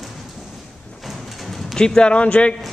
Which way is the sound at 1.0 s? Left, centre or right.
Centre.